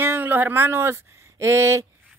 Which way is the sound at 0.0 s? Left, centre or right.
Right.